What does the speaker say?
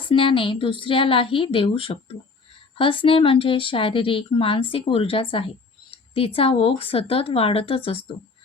हसण्याने दुसऱ्यालाही देऊ शकतो. हसणे म्हणजे शारीरिक, मानसिक ऊर्जाच आहे. तिचा ओघ सतत वाढतच असतो.